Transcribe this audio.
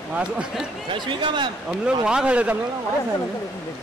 Rashmika ma'am. हम लोग वहाँ खड़े थे, हम लोग वहाँ।